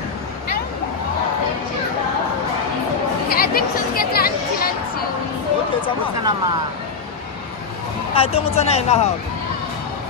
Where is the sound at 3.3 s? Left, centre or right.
Left.